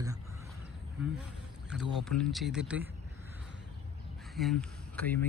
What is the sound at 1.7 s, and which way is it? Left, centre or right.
Speech, centre.